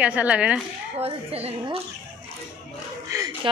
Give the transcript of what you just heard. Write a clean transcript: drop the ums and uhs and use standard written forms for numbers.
कैसा लग रहा है? बहुत अच्छा लग रहा है। क्या?